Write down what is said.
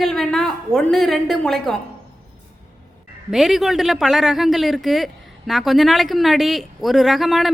வேணால் 1-2 முளைக்கும். மேரிகோல்டில் பல ரகங்கள் இருக்குது. நான் கொஞ்ச நாளைக்கு முன்னாடி ஒரு ரகமான